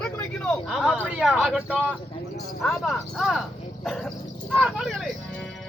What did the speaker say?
வைக்கணும். அப்படியா? ஆகட்டும். ஆமா. பாடுகளே.